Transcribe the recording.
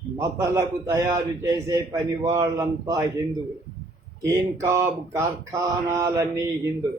మతలబు తయారు చేసే పని వాళ్ళంతా హిందువులు. కేన్కాబ్ కార్ఖానాలన్నీ హిందువులు.